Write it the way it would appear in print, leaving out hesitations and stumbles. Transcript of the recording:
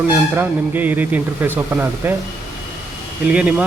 ನಂತರ ನಿಮಗೆ ಈ ರೀತಿ ಇಂಟರ್ಫೇಸ್ ಓಪನ್ ಆಗುತ್ತೆ. ಇಲ್ಲಿಗೆ ನಿಮ್ಮ